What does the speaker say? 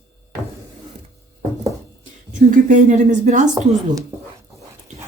Çünkü peynirimiz biraz tuzlu.